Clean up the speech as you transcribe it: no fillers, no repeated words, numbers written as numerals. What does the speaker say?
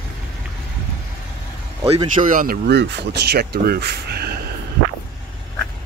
I'll even show you on the roof. Let's check the roof.